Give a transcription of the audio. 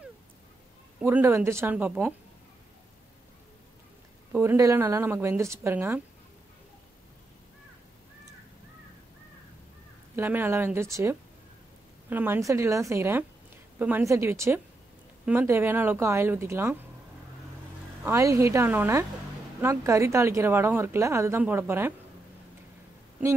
உருண்டை வெந்துருச்சான்னு பார்ப்போம். இப்போ உருண்டையெல்லாம் நல்லா நமக்கு வெந்துருச்சு பாருங்கள். எல்லாமே நல்லா வெந்துருச்சு. நான் மண் சட்டியில் தான் செய்கிறேன். இப்போ மண் சட்டி வச்சு நம்ம தேவையான அளவுக்கு ஆயில் ஊற்றிக்கலாம். ஆயில் ஹீட் ஆனோடனே நான் கறி தாளிக்கிற வடம் இருக்குல்ல, அதுதான் போட போகிறேன். நீங்கள்